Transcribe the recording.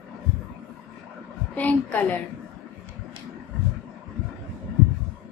Pink color.